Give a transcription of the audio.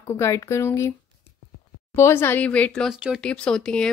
आपको गाइड करूँगी। बहुत सारी वेट लॉस जो टिप्स होती हैं।